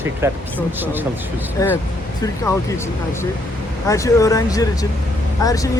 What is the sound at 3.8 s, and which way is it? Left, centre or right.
Speech, centre.